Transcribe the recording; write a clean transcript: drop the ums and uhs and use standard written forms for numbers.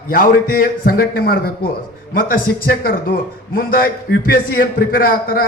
ಯಾವ ರೀತಿ ಸಂಘಟನೆ ಮಾಡಬೇಕು ಮತ್ತು ಶಿಕ್ಷಕರದು ಮುಂದೆ UPSC ಏನು ಪ್ರಿಪೇರ್ ಆಗ್ತಾರ.